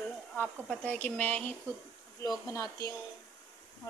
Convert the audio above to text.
आपको पता है कि मैं ही खुद व्लॉग बनाती हूँ।